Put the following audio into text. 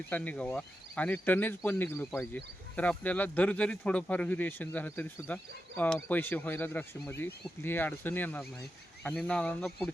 निघावा आणि टनेज पण निघलं पाहिजे. तर आपल्याला दर जरी थोडंफार व्हेरिएशन झालं तरीसुद्धा पैसे व्हायला द्राक्षामध्ये कुठलीही अडचण येणार नाही. आणि नानांना पुढ.